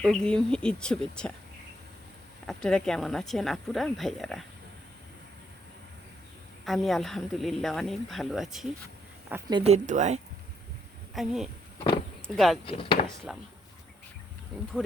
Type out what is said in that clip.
অগ্রিম ঈদ শুভেচ্ছা। আপনারা কেমন আছেন আপুরা, ভাইয়ারা? আমি আলহামদুলিল্লাহ অনেক ভালো আছি আপনাদের দোয়ায়। আমি গাছ দেখতে আসলাম। ভোরে।